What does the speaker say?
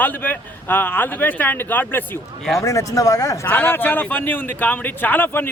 All the best and God bless you. Comedy నచ్చిందా బాగా? చాలా చాలా ఫన్నీ ఉంది కామెడీ, చాలా ఫన్నీ.